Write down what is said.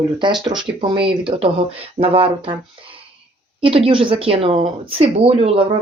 Теж трошки помию від отого навару там. І тоді вже закину цибулю, лавровий.